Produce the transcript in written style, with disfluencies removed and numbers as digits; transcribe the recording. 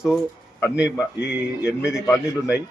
అన్ని ఈ 8 కాలనీలు ఉన్నాయి.